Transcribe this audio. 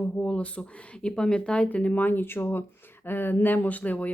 Голосу. І пам'ятайте, нема нічого неможливого.